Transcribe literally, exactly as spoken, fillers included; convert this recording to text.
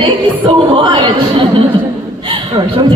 Thank you so much. Alright, shall we